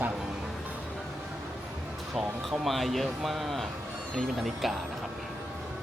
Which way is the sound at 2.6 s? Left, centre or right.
Centre.